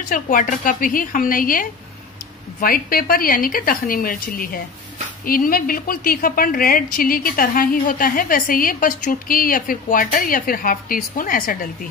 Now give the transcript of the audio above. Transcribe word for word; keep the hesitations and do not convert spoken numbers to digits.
और quarter cup ही हमने ये वाइट पेपर यानी कि दखनी मिर्च ली है। इनमें बिल्कुल तीखापन रेड चिली की तरह ही होता है। वैसे ये बस चुटकी या फिर क्वार्टर या फिर हाफ टी स्पून ऐसा डलती है।